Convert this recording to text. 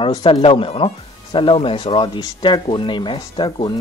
တော်တို့ဆက်လုပ်မယ်ပေါ့နော်။ဆက်လုပ်မယ်ဆိုတော့ဒီ start ကိုနှိပ်မယ်။ Start ကို